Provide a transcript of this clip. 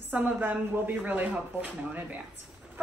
Some of them will be really helpful to know in advance.